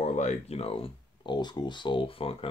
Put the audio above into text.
Like, you know, old school soul funk kind.